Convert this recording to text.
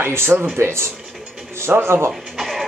You son of a bitch. Son of a...